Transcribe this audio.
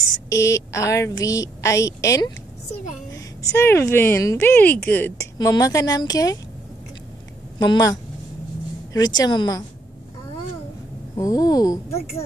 Sarvin. Sarvin, very good. मम्मा का नाम क्या है? मम्मा, रुचा मम्मा। ओ।